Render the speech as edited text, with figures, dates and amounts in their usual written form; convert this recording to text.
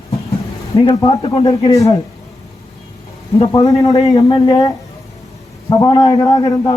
நீங்கள் பார்த்து கொண்டிருக்கிறீர்கள். இந்த பகுதியினுடைய எம்எல்ஏ சபாநாயகராக இருந்தால்.